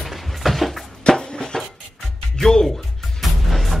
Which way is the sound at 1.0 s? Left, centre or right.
Left.